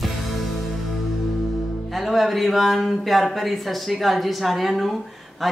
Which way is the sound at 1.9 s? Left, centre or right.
Centre.